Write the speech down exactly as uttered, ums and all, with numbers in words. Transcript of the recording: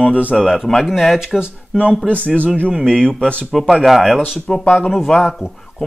Ondas eletromagnéticas não precisam de um meio para se propagar, elas se propagam no vácuo.